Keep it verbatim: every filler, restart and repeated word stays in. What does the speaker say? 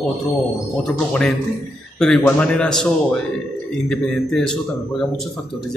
Otro, otro proponente, pero de igual manera eso, eh, independiente de eso, también juega muchos factores.